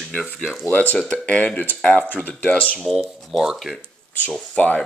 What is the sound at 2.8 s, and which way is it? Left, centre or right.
Speech, centre.